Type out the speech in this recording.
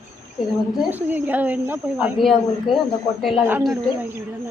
இதை வந்து எங்கேயாவது வேணும்னா போய் அப்படியே அவங்களுக்கு அந்த கொட்டையெல்லாம் வெட்டிட்டு. வாங்கிக்க வேண்டியது.